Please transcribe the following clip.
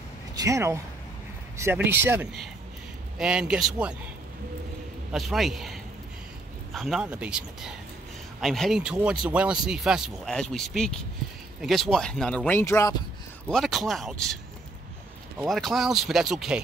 Channel 77. And guess what? That's right. I'm not in the basement. I'm heading towards the Whaling City Festival as we speak. And guess what? Not a raindrop. A lot of clouds. A lot of clouds, but that's okay.